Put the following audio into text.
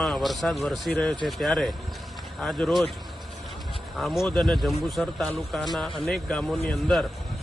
વરસાદ વરસી રહ્યો છે ત્યારે આજ રોજ આમોદ અને જંબુસર તાલુકાના અનેક ગામોની અંદર